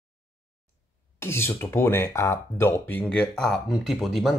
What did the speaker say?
Chi si sottopone a doping ha un tipo di